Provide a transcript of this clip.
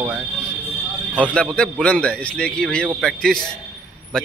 हुआ है, हौसला बोलते हैं बुलंद है, इसलिए कि भैया वो प्रैक्टिस।